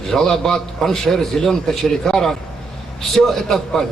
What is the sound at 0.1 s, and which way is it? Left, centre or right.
A man's voice, centre.